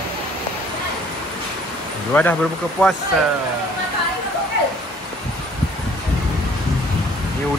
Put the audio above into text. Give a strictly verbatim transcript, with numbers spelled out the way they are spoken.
Juadah berbuka puasa. Ni.